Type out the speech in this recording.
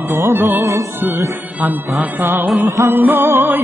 도로스 안타까운 항로.